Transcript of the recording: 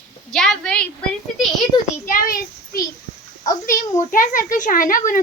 ज्यावेळी परिस्थिती येत होती, त्यावेळेस ती अगदी मोठ्यासारखं शहाणा बनत.